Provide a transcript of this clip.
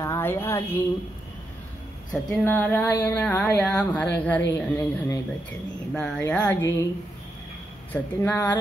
आया जी. सत्यनारायण आया म्हारे घरे अन धन लक्ष्मी बाया जी. सत्यनारायण.